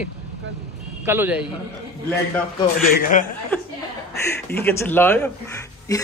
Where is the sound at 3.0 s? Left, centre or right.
Left.